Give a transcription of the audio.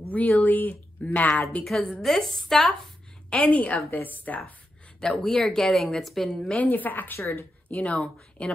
Really mad because this stuff, any of this stuff that we are getting that's been manufactured, you know, in a